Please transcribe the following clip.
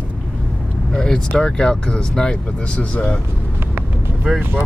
It's dark out because it's night, but this is a very